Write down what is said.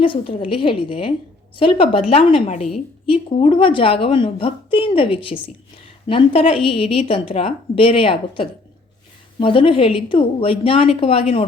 ಸೂತ್ರದಲ್ಲಿ ಹೇಳಿದೆ, ಸ್ವಲ್ಪ ಬದಲಾವಣೆ ಮಾಡಿ ಈ ಕೂಡುವ ಜಾಗವನ್ನು ಭಕ್ತಿಯಿಂದ ವೀಕ್ಷಿಸಿ, ನಂತರ ಈ ಇಡೀ ತಂತ್ರ ಬೇರೆಯಾಗುತ್ತದೆ. ಮೊದಲು ಹೇಳಿದ್ದು ವೈಜ್ಞಾನಿಕವಾಗಿ.